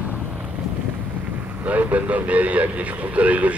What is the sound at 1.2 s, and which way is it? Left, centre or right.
Speech, right.